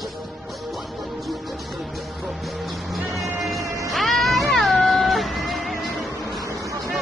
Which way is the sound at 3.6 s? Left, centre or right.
Right.